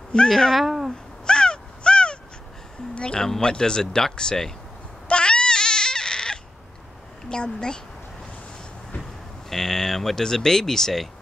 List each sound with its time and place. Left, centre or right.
0.3 s speech: centre
0.6 s speech: centre
1.2 s crow: left
2.9 s speech: left
5.0 s a sound: left
7.2 s speech: left
9.5 s speech: centre